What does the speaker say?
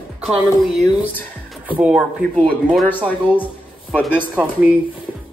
Commonly used for people with motorcycles, but this company